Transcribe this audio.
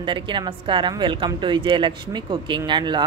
అందరికీ నమస్కారం. Welcome to Vijayalakshmi cooking and vlog.